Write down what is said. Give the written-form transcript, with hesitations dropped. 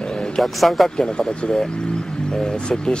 逆三角形の形で、接近。